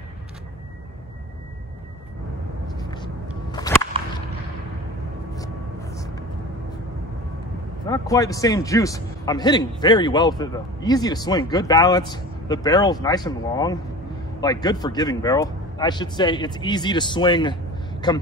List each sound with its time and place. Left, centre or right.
3.5 s a sound: centre
5.3 s vehicle: centre
7.8 s a man's voice: centre